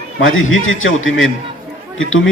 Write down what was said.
माझी हीच इच्छा होती मेन की तुम्ही.